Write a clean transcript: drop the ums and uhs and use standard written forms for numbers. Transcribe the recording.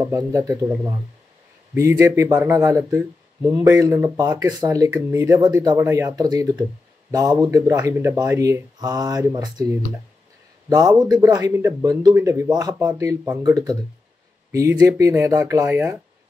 ബന്ധത്തെ തുടർന്നാണ്. BJP ഭരണകാലത്ത് മുംബൈയിൽ നിന്ന് പാകിസ്ഥാനിലേക്ക് നിരവധി തവണ യാത്ര ചെയ്തിട്ടും ദാവൂദ് ഇബ്രാഹിമിന്റെ ഭാര്യയെ ആരും അറസ്റ്റ് ചെയ്തില്ല. ദാവൂദ് ഇബ്രാഹിമിന്റെ ബന്ധുവിന്റെ വിവാഹ പാർട്ടിയിൽ പങ്കെടുത്തത് BJP നേതാക്കളായ